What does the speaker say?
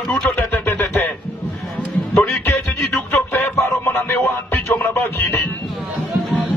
Duto te te te te te. To nikech ji duto te paro mana ni wan tichwa mana ba kidi.